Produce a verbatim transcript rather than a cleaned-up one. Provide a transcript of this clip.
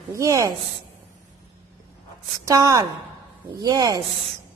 Yes. Star. Yes.